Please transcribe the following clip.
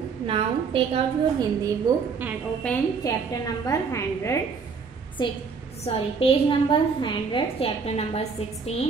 Now take out your Hindi book and open chapter number 106, sorry, page number 100, chapter number 16.